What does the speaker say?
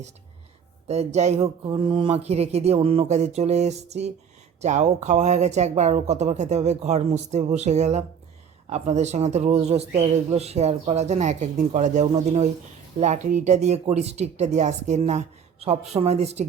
তাই যাই হোক, নুন মাখিয়ে রেখে দিয়ে অন্য কাজে চলে এসেছি। চাও খাওয়া হয়ে গেছে একবার, আরও কতবার খেতে হবে, ঘর মুছতে বসে গেলাম। আপনাদের সঙ্গে তো রোজ রোজ তো আর এগুলো শেয়ার করা যায় না, এক একদিন করা যায়। অন্যদিন ওই লাঠিটা দিয়ে করি, স্টিকটা দিয়ে, আজকে না, সব সময় স্টিক।